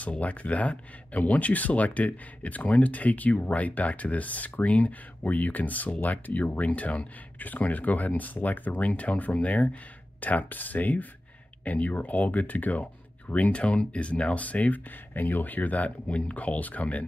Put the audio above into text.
Select that. And once you select it, it's going to take you right back to this screen where you can select your ringtone. You're just going to go ahead and select the ringtone from there, tap save, and you are all good to go. Your ringtone is now saved, and you'll hear that when calls come in.